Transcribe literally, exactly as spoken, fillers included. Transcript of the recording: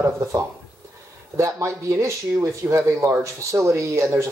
Of the phone. That might be an issue if you have a large facility and there's a